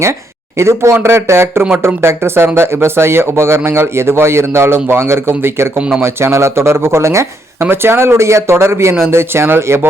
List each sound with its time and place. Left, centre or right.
0.0 s speech: right